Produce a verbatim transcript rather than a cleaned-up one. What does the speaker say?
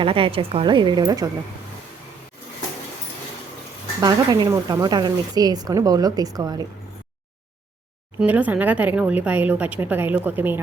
ఎలా తయారు చేసుకోవాలో ఈ వీడియోలో చూద్దాం. బాగా పండిన మూడు టమోటాలను మిక్సీ వేసుకొని బౌల్లోకి తీసుకోవాలి. ఇందులో సన్నగా తరిగిన ఉల్లిపాయలు, పచ్చిమిరపకాయలు, కొత్తిమీర.